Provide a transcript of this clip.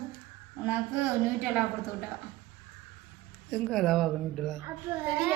உனக்கு நியூட்ரலாக கொடுத்து விட்டா. எங்கே அளவாக நியூட்ரலா?